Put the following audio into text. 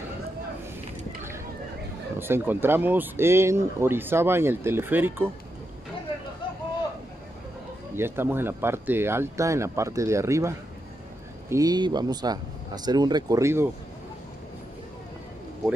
Nos encontramos en Orizaba, en el teleférico. Ya estamos en la parte alta, en la parte de arriba. Y vamos a hacer un recorrido por